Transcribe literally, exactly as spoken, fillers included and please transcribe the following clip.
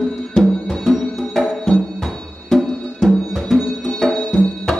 (no speech)